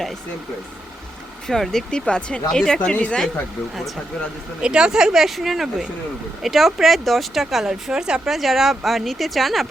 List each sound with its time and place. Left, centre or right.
1.5 s speech: centre
2.9 s speech: left
4.6 s speech: centre
8.4 s speech: centre